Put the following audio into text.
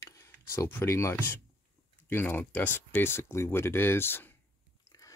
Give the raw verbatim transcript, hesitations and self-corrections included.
So pretty much, you know, that's basically what it is.